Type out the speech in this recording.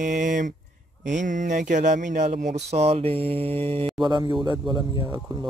إنك لمن المرسلين. ولم يولد ولم يكن.